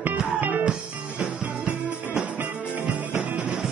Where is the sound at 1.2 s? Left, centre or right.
Right.